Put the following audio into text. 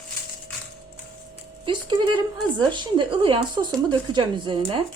Bisküvilerim hazır. Şimdi ılıyan sosumu dökeceğim üzerine.